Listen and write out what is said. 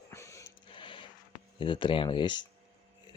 ഇതിത്രയാണ് guys.